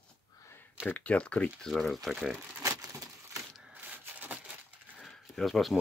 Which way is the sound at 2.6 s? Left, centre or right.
Right.